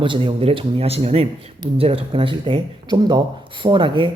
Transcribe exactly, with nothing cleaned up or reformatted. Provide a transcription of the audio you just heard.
나머지 내용들을 정리하시면은 문제를 접근하실 때 좀 더 수월하게.